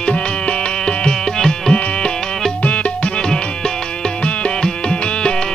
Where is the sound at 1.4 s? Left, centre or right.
Centre.